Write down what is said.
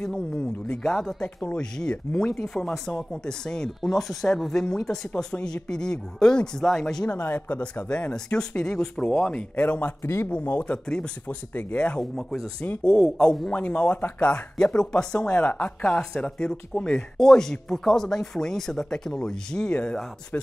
Num mundo ligado à tecnologia, muita informação acontecendo, o nosso cérebro vê muitas situações de perigo. Antes lá, imagina na época das cavernas, que os perigos para o homem era uma tribo, uma outra tribo, se fosse ter guerra, alguma coisa assim, ou algum animal atacar. E a preocupação era a caça, era ter o que comer. Hoje, por causa da influência da tecnologia, as pessoas